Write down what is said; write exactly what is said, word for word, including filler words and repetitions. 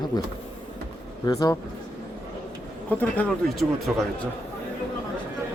하고요. 그래서 컨트롤 패널도 이쪽으로 들어가겠죠.